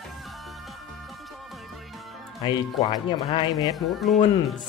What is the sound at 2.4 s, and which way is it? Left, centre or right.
Speech, centre.